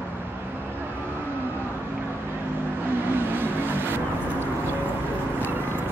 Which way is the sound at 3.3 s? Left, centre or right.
Right.